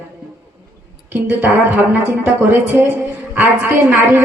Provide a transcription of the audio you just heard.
কিন্তু তারা ভাবনা চিন্তা করেছে আজকে নারীরা।